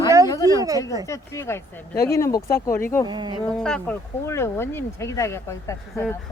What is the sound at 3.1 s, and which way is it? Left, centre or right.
Speech, centre.